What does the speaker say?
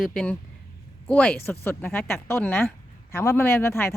คือเป็น กล้วยสดๆนะคะ จากต้นนะ ถามว่าแม่มาถ่าย